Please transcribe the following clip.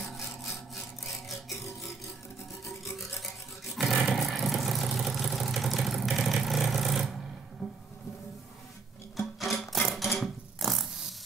(no speech)